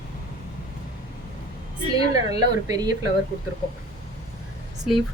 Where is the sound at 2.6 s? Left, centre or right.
Centre.